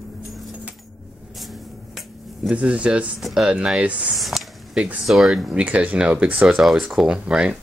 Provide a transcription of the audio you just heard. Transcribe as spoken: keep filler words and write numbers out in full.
This is just a nice big sword because, you know, big swords are always cool, right?